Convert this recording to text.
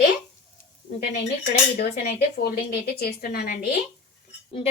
ఇంకా నేను ఇక్కడ ఈ దోశనైతే ఫోల్డింగ్ అయితే చేస్తున్నానండి. ఇంకా.